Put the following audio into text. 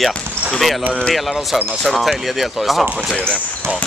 Ja, delar av Sörmland. Södertälje deltar i Stockholmsserien. Ja.